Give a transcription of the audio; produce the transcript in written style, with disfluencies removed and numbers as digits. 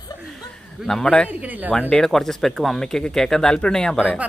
നമ്മുടെ വണ്ടിയുടെ കുറച്ച് സ്പെക്ക് മമ്മിക്കൊക്കെ കേൾക്കാൻ താല്പര്യമുണ്ടെങ്കിൽ ഞാൻ പറയാം.